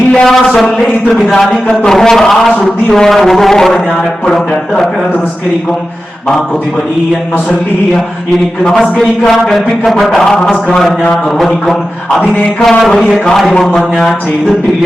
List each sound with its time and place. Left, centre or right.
0.1 s a man's voice: centre
8.6 s a man's voice: centre
12.3 s mantra: left
12.9 s a man's voice: centre
13.5 s mantra: left